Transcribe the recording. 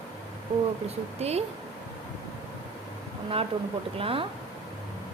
பூ இப்படி சுற்றி நாட்டு ஒன்று போட்டுக்கலாம்.